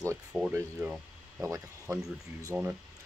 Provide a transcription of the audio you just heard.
Like 4 days ago, had like 100 views on it.